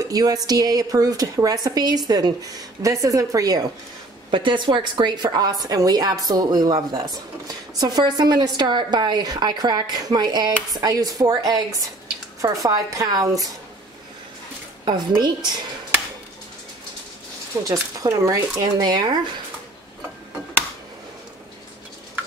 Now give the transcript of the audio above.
USDA approved recipes, then this isn't for you. But this works great for us, and we absolutely love this. So first I'm going to start by, I crack my eggs. I use 4 eggs for 5 pounds of meat. We'll just put them right in there.